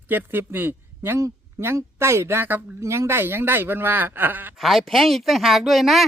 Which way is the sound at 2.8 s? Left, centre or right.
Right.